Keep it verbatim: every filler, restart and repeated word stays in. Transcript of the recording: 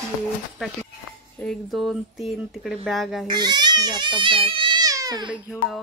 हे packing एक दोन तीन तिकडे बॅग आहे, लॅपटॉप बॅग सगळे घेऊन.